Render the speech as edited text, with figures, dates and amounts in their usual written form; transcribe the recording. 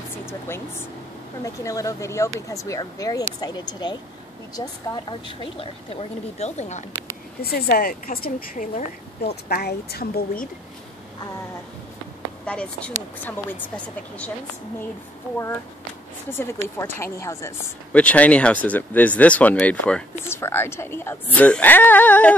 Seeds with Wings. We're making a little video because we are very excited today. We just got our trailer that we're going to be building on. This is a custom trailer built by Tumbleweed. That is to Tumbleweed specifications, made specifically for tiny houses. Which tiny house is it? Is this one made for? This is for our tiny house.